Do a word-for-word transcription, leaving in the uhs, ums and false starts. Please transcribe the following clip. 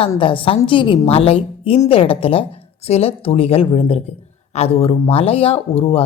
அந்த சஞ்சீவி மலை இந்த இடத்துல சில துளிகள் விழுந்திருக்கு. அது ஒரு மலையாக உருவா.